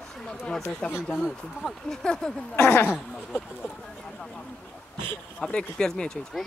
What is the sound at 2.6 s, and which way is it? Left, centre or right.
Speech, left.